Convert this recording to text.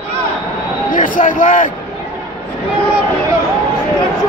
Near side leg.